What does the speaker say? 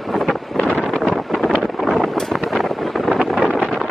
(no speech)